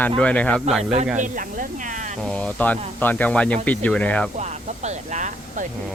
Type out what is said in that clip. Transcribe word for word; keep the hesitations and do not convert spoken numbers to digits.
านด้วยนะครับ หลังเลิกงาน ตอนเย็นหลังเลิกงาน อ๋อตอนตอนกลางวันยังปิดอยู่นะครับ กว่าก็เปิดละ เปิดถึง